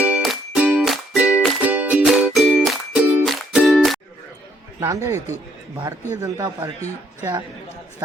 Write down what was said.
नांदेड येथे भारतीय जनता पार्टीच्या.